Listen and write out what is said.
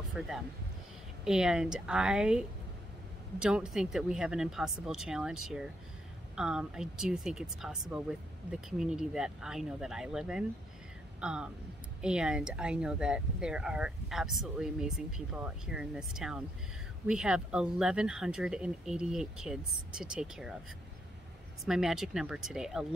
For them. And I don't think that we have an impossible challenge here. I do think it's possible with the community that I know that I live in. And I know that there are absolutely amazing people here in this town. We have 1,188 kids to take care of. It's my magic number today,